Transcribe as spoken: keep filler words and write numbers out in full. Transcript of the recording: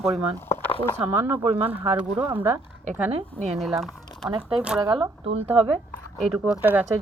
পরিমাণ, খুব সামান্য পরিমাণ হাড় গুঁড়ো আমরা এখানে নিয়ে নিলাম। অনেকটাই পড়ে গেল, তুলতে হবে। এইটুকু একটা গাছের।